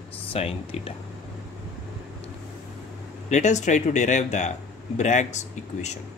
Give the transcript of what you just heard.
Sin theta. Let us try to derive the Bragg's equation.